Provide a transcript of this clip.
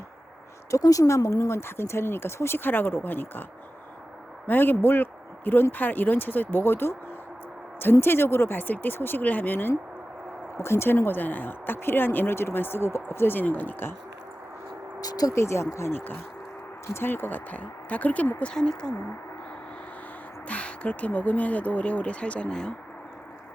조금씩만 먹는 건 다 괜찮으니까 소식하라 그러고 하니까. 만약에 뭘 이런 채소 먹어도 전체적으로 봤을 때 소식을 하면은 뭐 괜찮은 거잖아요. 딱 필요한 에너지로만 쓰고 없어지는 거니까. 축적되지 않고 하니까 괜찮을 것 같아요. 다 그렇게 먹고 사니까 뭐. 다 그렇게 먹으면서도 오래오래 살잖아요.